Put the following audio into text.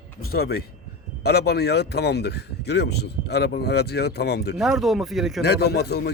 Mustafa Bey, arabanın yağı tamamdır. Görüyor musun? Arabanın aracı yağı tamamdır. Nerede olması gerekiyor normalde? Nerede olması.